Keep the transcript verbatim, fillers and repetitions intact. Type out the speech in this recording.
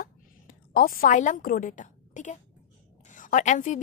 of phylum Chordata, ठीक है। और एम्फीबिया।